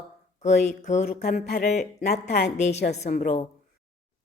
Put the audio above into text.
그의 거룩한 팔을 나타내셨으므로.